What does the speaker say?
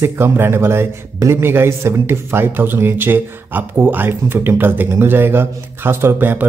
से कम रहने वाला है। Believe me guys, 75,000 के नीचे आपको iPhone 15 Plus देखने मिल जाएगा। खासतौर पे यहाँ पर।